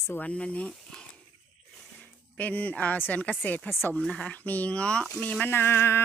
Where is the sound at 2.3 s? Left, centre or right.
Left.